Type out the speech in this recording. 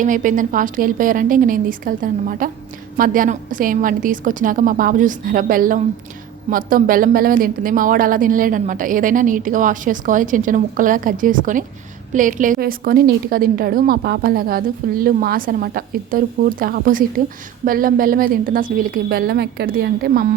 అయిపోయిందని ఫాస్ట్గా వెళ్ళిపోయారంటే ఇంక నేను తీసుకెళ్తాను అనమాట. మధ్యాహ్నం సేమ్ వాడిని తీసుకొచ్చినాక మా పాప చూస్తున్నారా, బెల్లం మొత్తం బెల్లం బెల్లమే తింటుంది. మా వాడు అలా తినలేడు అనమాట. ఏదైనా నీట్గా వాష్ చేసుకోవాలి, చిన్న చిన్న ముక్కలుగా కట్ చేసుకొని ప్లేట్లో వేసుకొని నీట్గా తింటాడు. మా పాప అలా కాదు, ఫుల్ మాస్ అనమాట. ఇద్దరు పూర్తి ఆపోజిట్. బెల్లం బెల్లమే తింటుంది. అసలు వీళ్ళకి బెల్లం ఎక్కడిది అంటే మా అమ్మ.